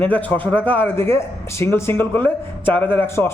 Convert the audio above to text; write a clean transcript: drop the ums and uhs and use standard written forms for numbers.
3600 টাকা, আর এদিকে single single করলে 4100।